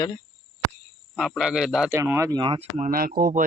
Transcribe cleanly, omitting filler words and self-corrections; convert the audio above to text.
આપણા આગળ દાંતેણું આવ્યું હાથમાં નાખો.